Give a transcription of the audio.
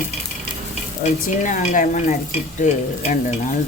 ஒரு சின்ன வெங்காயமாக நறுக்கிட்டு 2 நாள்.